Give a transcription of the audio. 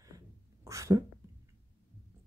Күшті.